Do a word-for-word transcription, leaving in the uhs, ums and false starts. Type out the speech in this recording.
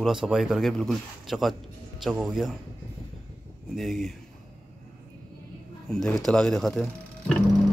पूरा सफाई करके बिल्कुल चकाचक हो गया। देखिए हम देखे चला के दिखाते हैं।